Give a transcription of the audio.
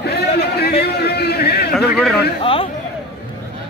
ತೆಗೆದು ಬಿಡ್ರಿ ನೋಡಿ.